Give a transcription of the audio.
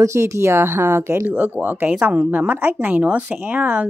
Đôi khi thì cái lửa của cái dòng mắt ếch này nó sẽ.